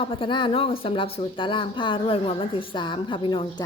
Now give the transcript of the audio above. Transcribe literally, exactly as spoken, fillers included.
พัฒนาเน้องสำหรับสูตรตารางผ้ารวยงวดวันที่สามค่ะพี่น้องจ๋า